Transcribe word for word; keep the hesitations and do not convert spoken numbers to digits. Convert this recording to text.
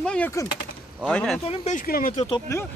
Yakın. Aynen. Anatolian beş kilometre topluyor.